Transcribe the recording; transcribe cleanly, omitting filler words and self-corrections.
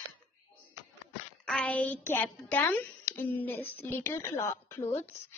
I kept them in this little clothes.